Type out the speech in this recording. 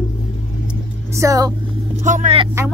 So, Homer, I